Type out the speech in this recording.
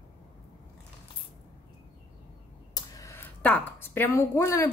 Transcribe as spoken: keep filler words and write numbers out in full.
Так, с прямоугольными.